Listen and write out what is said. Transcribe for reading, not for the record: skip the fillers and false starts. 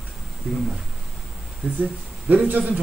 디귿만. 됐지? 내림차순.